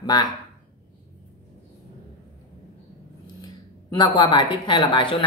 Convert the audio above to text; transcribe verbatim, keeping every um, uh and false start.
ba. Chúng ta qua bài tiếp theo là bài số năm.